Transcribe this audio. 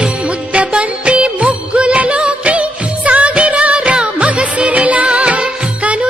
ముద్దబంతి ముగ్గులలోకి సాగిరారా మగసిరిలా. కను.